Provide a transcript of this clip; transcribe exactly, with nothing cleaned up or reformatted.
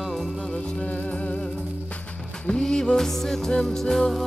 Under the chair. We were sitting till.